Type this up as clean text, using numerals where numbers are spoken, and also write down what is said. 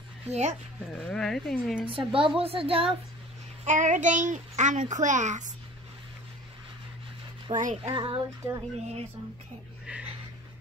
Yep. All righty. Some bubbles and stuff. Everything I'm in class. Like I always doing your hair okay.